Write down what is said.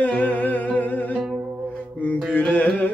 Güle.